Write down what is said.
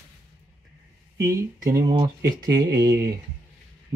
Y tenemos este.